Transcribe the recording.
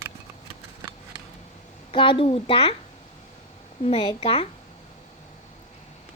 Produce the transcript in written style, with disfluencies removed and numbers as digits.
Garuda Mega.